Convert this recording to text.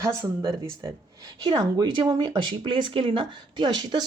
सुंदर दिसत आहेत. ही रांगोळी जेव्हा मी अशी प्लेस केली ना, ती अशी तर.